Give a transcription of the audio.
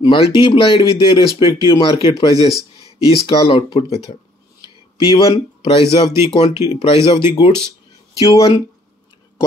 Multiplied with their respective market prices is called output method. P1 price of the quantity, price of the goods, Q1.